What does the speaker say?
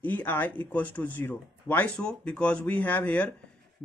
EI equals to 0. Why so? Because we have here